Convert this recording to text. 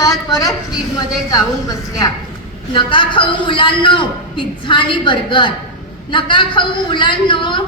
परत फ्रीजमध्ये जाऊन बसल्या. नका खाऊ मुलांनो पिझ्झा आणि बर्गर, नका खाऊ मुलांनो.